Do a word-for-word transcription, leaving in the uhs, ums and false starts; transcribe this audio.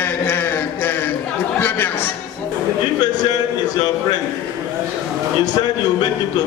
Uh, uh, the plebeians. If Essien is your friend, you said you make him to.